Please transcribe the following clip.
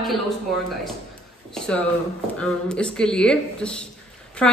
Kilos more, guys. So इसके लिए just try.